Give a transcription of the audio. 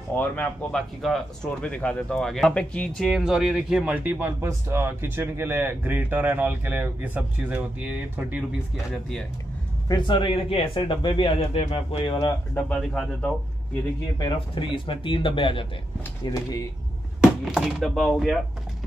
और मैं आपको बाकी का स्टोर भी दिखा देता हूँ आगे। यहाँ पे की चेन्स और ये देखिए मल्टीपर्पज किचन के लिए, greater and all के लिए ये सब चीजें होती है। ये 30 रुपीज की आ जाती है। फिर सर ये देखिए ऐसे डब्बे भी आ जाते हैं। मैं आपको ये वाला डब्बा दिखा देता हूँ। ये देखिए pair of 3, इसमें 3 डब्बे आ जाते हैं। ये देखिए ये एक डब्बा हो गया।